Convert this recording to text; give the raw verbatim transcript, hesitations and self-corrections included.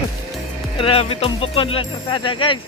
Grabe, tumbokon lang karsada, guys.